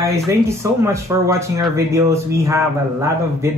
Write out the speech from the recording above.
Guys, thank you so much for watching our videos. We have a lot of videos.